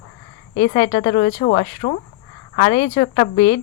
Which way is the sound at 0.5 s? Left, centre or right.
Left.